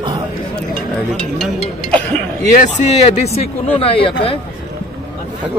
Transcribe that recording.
EAC, ADC কোনো নাই ইয়াতে।